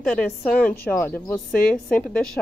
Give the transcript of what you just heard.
Interessante, olha, você sempre deixar